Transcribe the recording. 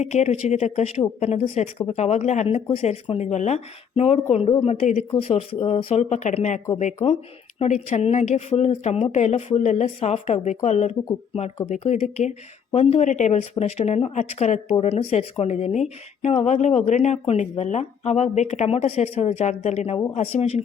ಇದಕ್ಕೆ ರುಚಿಗೆ ತಕ್ಕಷ್ಟು ಉಪ್ಪನ್ನೋದು ಸೇರಿಸ್ಕೋಬೇಕು. ಆವಾಗಲೇ ಅನ್ನಕ್ಕೂ ಸೇರಿಸ್ಕೊಂಡಿದ್ವಲ್ಲ, ನೋಡಿಕೊಂಡು ಮತ್ತು ಇದಕ್ಕೂ ಸ್ವಲ್ಪ ಕಡಿಮೆ ಹಾಕ್ಕೋಬೇಕು. ನೋಡಿ, ಚೆನ್ನಾಗಿ ಫುಲ್ ಟೊಮೊಟೊ ಎಲ್ಲ ಫುಲ್ ಎಲ್ಲ ಸಾಫ್ಟ್ ಆಗಬೇಕು, ಅಲ್ಲವರೆಗೂ ಕುಕ್ ಮಾಡ್ಕೋಬೇಕು. ಇದಕ್ಕೆ 1.5 ಟೇಬಲ್ ಸ್ಪೂನಷ್ಟು ನಾನು ಅಚ್ಕರದ ಪೌಡರನ್ನು ಸೇರಿಸ್ಕೊಂಡಿದ್ದೀನಿ. ನಾವು ಆವಾಗಲೇ ಒಗ್ಗರಣೆ ಹಾಕ್ಕೊಂಡಿದ್ವಲ್ಲ, ಆವಾಗ ಬೇಕು ಟೊಮೊಟೊ ಸೇರಿಸೋ ಜಾಗದಲ್ಲಿ ನಾವು ಹಸಿಮೆಣ್ಸಿನ್ಕಾಯಿ.